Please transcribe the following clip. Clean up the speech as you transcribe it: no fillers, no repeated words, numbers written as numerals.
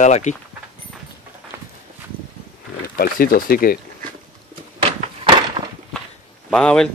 Aquí el esparcito, así que van a ver.